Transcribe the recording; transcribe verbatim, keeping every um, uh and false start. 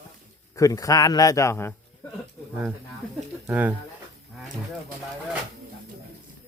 ขึ้นคานแล้วเจ้าฮะ อ่า อ่า เด้อบ่หลายเด้อ.